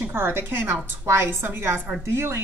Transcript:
Card that came out twice. Some of you guys are dealing.